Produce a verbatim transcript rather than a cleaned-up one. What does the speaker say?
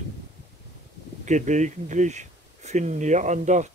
Gelegentlich finden hier Andachten.